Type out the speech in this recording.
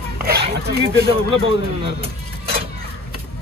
அச்சுக்கு தெரிஞ்ச உள்ள போகுது நேரத்தில்.